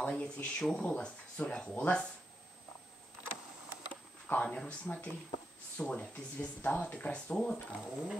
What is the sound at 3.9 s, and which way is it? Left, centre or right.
Speech, centre.